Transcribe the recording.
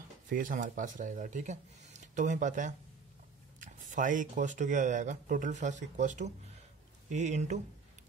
Phase हमारे पास रहेगा, ठीक है। तो हमें पता है phi equals to क्या हो जाएगा, total flux equals to E into।